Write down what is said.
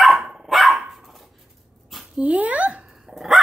Yeah?